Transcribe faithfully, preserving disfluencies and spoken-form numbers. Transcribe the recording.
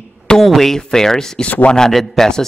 Two-way fares is one hundred pesos.